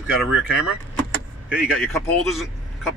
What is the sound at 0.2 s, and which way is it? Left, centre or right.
Speech, centre.